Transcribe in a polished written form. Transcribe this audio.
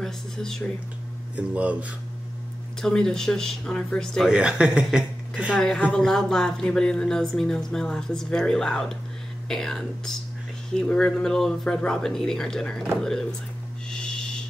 The rest is history. In love. He told me to shush on our first date. Oh, yeah. Because I have a loud laugh. Anybody that knows me knows my laugh is very loud. And we were in the middle of Red Robin eating our dinner, and he literally was like, shh.